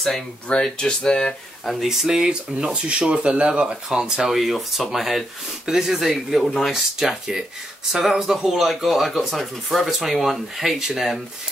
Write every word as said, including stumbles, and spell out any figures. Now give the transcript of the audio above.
Same red just there, and the sleeves, I'm not too sure if they're leather, I can't tell you off the top of my head, but this is a little nice jacket. So that was the haul I got. I got something from Forever twenty-one and H and M.